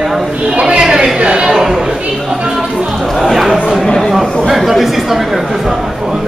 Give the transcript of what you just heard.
Kom igen nu, Micke! Vänta till sista minuten.